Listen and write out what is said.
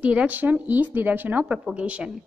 Direction is direction of propagation.